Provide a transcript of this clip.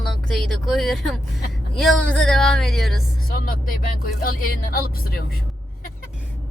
Noktayı da koyuyorum. Yolumuza devam ediyoruz. Son noktayı ben koyup elinden alıp ısırıyormuşum.